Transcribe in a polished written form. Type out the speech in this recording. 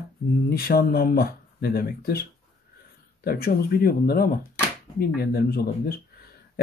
Nişanlanma ne demektir? Tabii çoğumuz biliyor bunları ama bilmeyenlerimiz olabilir.